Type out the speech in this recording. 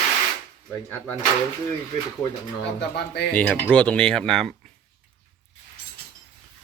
แบ่งอัดวันโจรคือตะโคนอย่างน้อง แต่บ้านเป้ นี่ครับ รั่วตรงนี้ครับน้ำ